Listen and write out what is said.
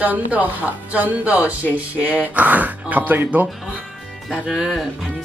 真的好，真的谢谢. 갑자기 또? 나를 많이.